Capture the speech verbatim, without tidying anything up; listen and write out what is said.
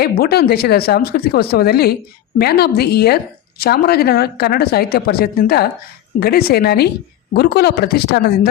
ಭೂಟಾನ್ ದೇಶದ ಸಾಂಸ್ಕೃತಿಕ ಉತ್ಸವದಲ್ಲಿ man of the year, Chamarajanagar Kannada ಸಾಹಿತ್ಯ ಪರಿಷತ್ನಿಂದ ಗಡಿ ಸೇನಾನಿ, ಗುರುಕುಲ ಪ್ರತಿಷ್ಠಾನದಿಂದ.